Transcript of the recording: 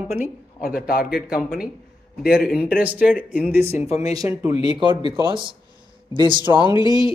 Company or the target company, they are interested in this information to leak out because they strongly